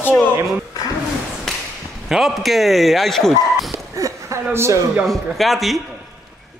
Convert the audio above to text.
Hoppakee, hij is goed. Hij loopt nog te janken. Gaat ie?